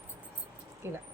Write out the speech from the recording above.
ఇలా.